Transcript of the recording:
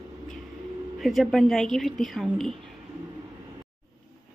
फिर जब बन जाएगी फिर दिखाऊंगी।